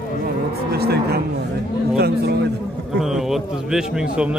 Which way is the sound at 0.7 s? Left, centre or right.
Right.